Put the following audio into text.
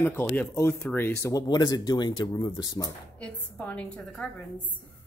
Chemical, you have O3, so what is it doing to remove the smoke? It's bonding to the carbons.